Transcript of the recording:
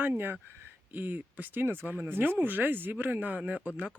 І постійно з вами на зв'язку. В ньому вже зібрана не одна.